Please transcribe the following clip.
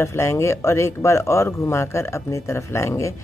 तरफ लाएंगे और एक बार और घुमाकर अपनी तरफ लाएंगे।